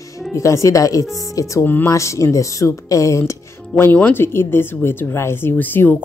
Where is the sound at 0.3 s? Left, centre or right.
Left.